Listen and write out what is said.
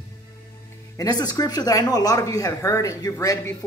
And it's a scripture that I know a lot of you have heard and you've read before.